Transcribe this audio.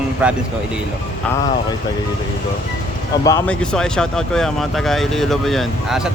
Province ko, Iloilo. Ah, okay, taga Iloilo. Oh, baka may gusto kayo shoutout, kuya, mga taga Iloilo ba yan? Shout